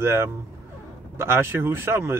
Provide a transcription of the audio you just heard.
them. Ba'asher hu sham.